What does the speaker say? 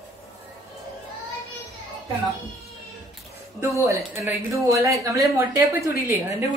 കണ്ടോ, ഇതുപോലെ കണ്ടോ, ഇതുപോലെ നമ്മള് മുട്ടയപ്പം ചുടിയില്ലേ അതിന്റെ.